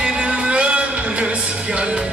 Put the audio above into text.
Rüzgar.